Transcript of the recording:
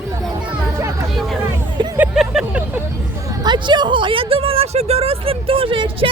А чого? Я думала, що дорослим теж, як.